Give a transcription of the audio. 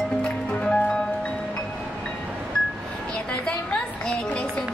ありがとうございます。クレッシェン。